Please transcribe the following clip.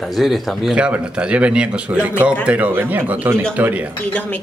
Talleres también. Claro, los talleres venían con su helicóptero, venían con toda una historia. Y los